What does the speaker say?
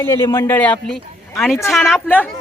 आलेली मंडळी आपली आणि छान आपलं.